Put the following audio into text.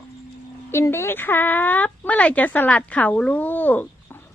อินดี้ครับ เมื่อไหร่จะสลัดเขาลูก